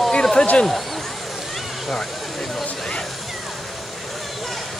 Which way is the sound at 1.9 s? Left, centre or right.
Centre.